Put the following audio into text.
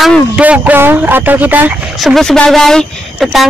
Dogo atau kita sebut sebagai tetangga.